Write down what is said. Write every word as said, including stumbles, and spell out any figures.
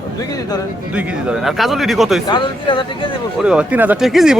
দুই কেজি ধরেন। দুই কেজি ধরেন। আর কাজলিটি কত হয়েছে? কাজল তিন হাজার টাকা কেজি। ওরে বাবা, তিন হাজার টাকা কেজি।